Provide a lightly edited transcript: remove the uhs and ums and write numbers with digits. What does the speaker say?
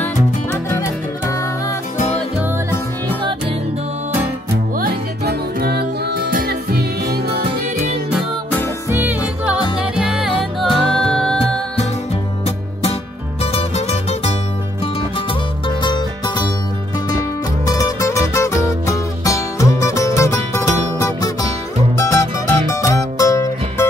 A través del vaso yo la sigo viendo, porque como un loco la sigo queriendo, la sigo queriendo.